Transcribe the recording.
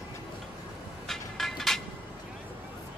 (no speech)